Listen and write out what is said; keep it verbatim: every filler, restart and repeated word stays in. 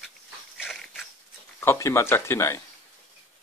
커피 มาจากที่ไหน